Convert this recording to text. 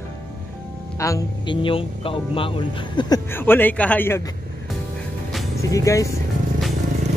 Ang inyong kaugmaon. Walay kahayag. Sige guys.